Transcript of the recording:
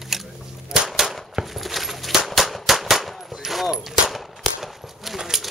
Slow.